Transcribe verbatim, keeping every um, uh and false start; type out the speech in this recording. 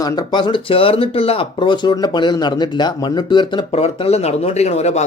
അണ്ടർപാസിനോട് ചേർന്നിട്ടുള്ള അപ്രോച്ച് റോഡിന്റെ പണികൾ നടന്നിട്ടില്ല. മണ്ണിട്ടുയർത്തുന്ന പ്രവർത്തനങ്ങൾ നടന്നുകൊണ്ടിരിക്കണം ഓരോ ഭാഗം.